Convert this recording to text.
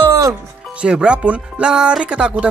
Zebra pun lari ketakutan.